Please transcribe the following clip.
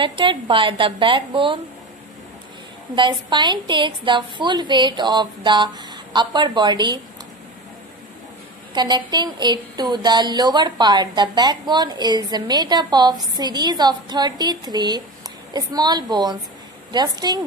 Protected by the backbone. The spine takes the full weight of the upper body, connecting it to the lower part. The backbone is made up of series of 33 small bones resting.